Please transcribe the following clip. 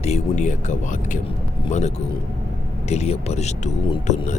దేవుని యొక్క వాక్యం మనకు తెలియపరుస్తూ ఉంటున్నది.